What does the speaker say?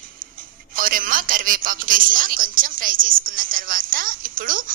ఓరెమ్మ కరివేపాకు వేసి కొంచెం ఫ్రై చేసుకున్న తర్వాత ఇప్పుడు.